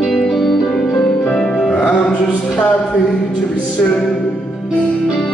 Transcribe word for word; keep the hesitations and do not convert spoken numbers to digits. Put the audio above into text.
I'm just happy to be sitting.